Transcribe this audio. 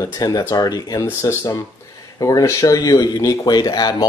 The 10 that's already in the system. And we're going to show you a unique way to add